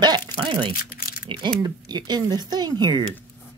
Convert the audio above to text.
Back, finally. You're in the thing here.